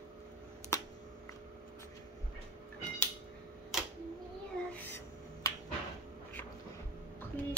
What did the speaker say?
Yes. Please.